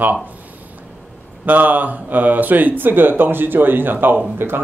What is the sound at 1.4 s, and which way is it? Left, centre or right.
Speech, right.